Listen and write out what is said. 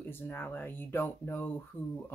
is an ally. You don't know who